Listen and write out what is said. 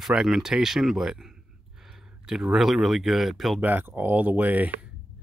Fragmentation, but did really, really good. Peeled back all the way.